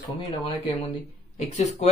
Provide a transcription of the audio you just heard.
ఇక్కడ మనకేముంది? X square.